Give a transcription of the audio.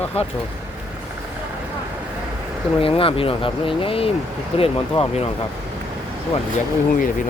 ฮอตโถ ต้นไม้งามๆพี่น้องครับนี่ไงทุเรียนหมอนทองพี่น้องครับ ส่วนเหยียบอุ้ยหุยเลยพี่น้อง